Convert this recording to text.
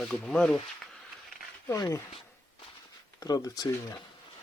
Numeru. No i tradycyjnie.